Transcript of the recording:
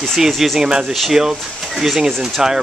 You see he's using him as a shield, using his entire